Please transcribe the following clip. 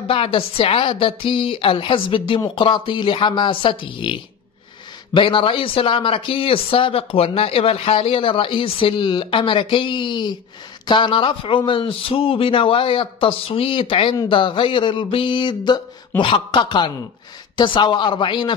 بعد استعادة الحزب الديمقراطي لحماسته بين الرئيس الأمريكي السابق والنائبة الحالية للرئيس الأمريكي، كان رفع منسوب نوايا التصويت عند غير البيض محققا. 49.